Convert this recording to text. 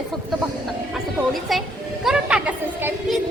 फक्त बघतात असं थोडीच आहे. करून टाका सबस्क्राईब प्लीज.